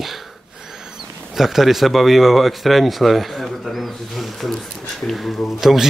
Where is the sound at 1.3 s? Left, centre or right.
Centre.